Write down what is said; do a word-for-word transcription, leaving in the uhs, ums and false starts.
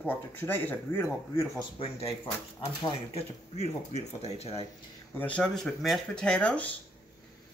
Pork. Today is a beautiful, beautiful spring day, folks. I'm telling you, just a beautiful, beautiful day today. We're gonna serve this with mashed potatoes.